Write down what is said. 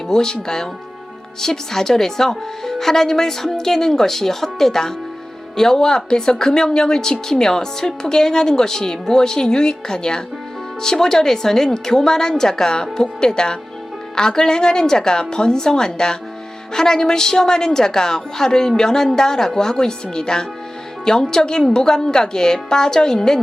무엇인가요? 14절에서 하나님을 섬기는 것이 헛되다. 여호와 앞에서 그 명령을 지키며 슬프게 행하는 것이 무엇이 유익하냐. 15절에서는 교만한 자가 복되다. 악을 행하는 자가 번성한다. 하나님을 시험하는 자가 화를 면한다 라고 하고 있습니다. 영적인 무감각에 빠져있는